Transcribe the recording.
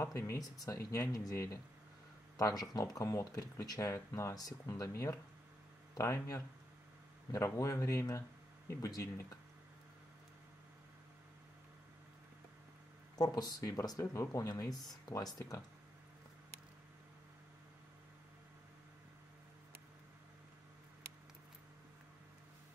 Даты, месяца и дня недели. Также кнопка Mode переключает на секундомер, таймер, мировое время и будильник. Корпус и браслет выполнены из пластика.